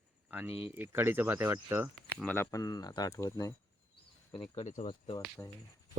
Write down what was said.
आणि एक कडेचं भात आहे वाटतं, मला पण आता आठवत नाही, पण एक कडेचं भात वाटतं आहे.